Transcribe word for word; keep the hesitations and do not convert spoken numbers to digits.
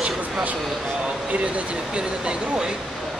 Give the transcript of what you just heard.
Спрашиваю, перед, этим, перед этой игрой.